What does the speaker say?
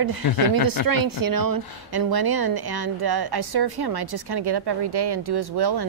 Give me the strength, you know, and went in, and I serve him. I just kind of get up every day and do his will.